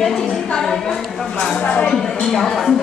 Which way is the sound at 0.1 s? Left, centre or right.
Centre.